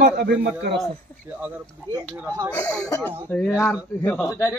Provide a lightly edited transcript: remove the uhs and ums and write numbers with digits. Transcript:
अभी मत करो सर। ये यार।